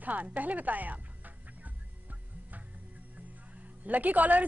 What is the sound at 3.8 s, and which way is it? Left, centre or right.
Speech, right.